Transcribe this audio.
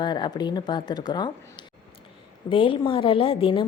அப்படின்னு பார்த்துருக்குறோம். வேல்மாறலை தினம்.